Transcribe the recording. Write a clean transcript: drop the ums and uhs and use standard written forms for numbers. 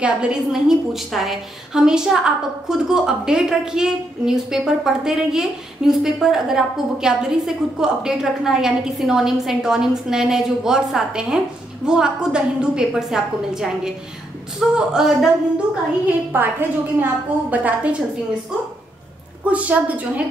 Vocabularies नहीं पूछता है। हमेशा आप खुद को अपडेट रखिए, न्यूज़पेपर पढ़ते रहिए। न्यूज़पेपर अगर आपको वोकैबुलरी से खुद को अपडेट रखना है, यानी कि सिनोनिम्स, एंटोनिम्स, नए नए जो वर्ड्स आते हैं वो आपको the Hindu paper से आपको मिल जाएंगे। सो the Hindu का ही एक पार्ट है जो कि मैं आपको बताते चलती हूँ। इसको कुछ शब्द जो हैं।